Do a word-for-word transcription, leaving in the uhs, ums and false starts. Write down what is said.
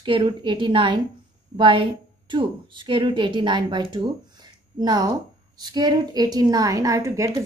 Square root eighty-nine by two, square root eighty-nine by two. Now square root eighty-nine, I have to get the